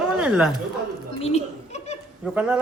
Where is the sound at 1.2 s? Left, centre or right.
Left.